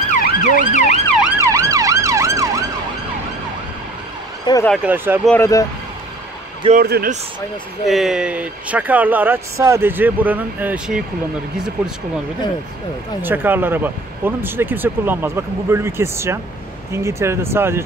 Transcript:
Gördüğüm Evet arkadaşlar, bu arada gördüğünüz çakarlı araç sadece buranın şeyi kullanılır, gizli polis kullanılır değil mi? Evet, aynen. Çakarlı araba. Onun dışında kimse kullanmaz. Bakın bu bölümü keseceğim. İngiltere'de sadece